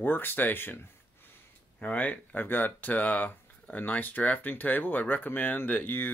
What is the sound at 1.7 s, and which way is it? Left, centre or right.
Speech, centre.